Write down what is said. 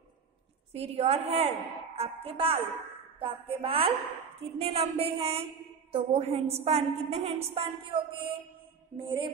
फिर your hair, आपके बाल, तो आपके बाल कितने लंबे हैं, तो वो हैंडस्पान कितने हैंडस्पान के होंगे? मेरे।